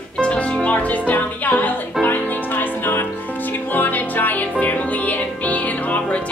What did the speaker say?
Until she marches down the aisle and finally ties a knot. She could want a giant family and be an opera.